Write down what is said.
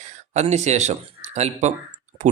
അതിനുശേഷം അല്പം.